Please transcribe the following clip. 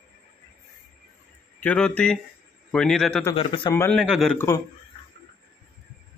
क्यों रोती? कोई नहीं रहता तो घर पे संभालने का घर को।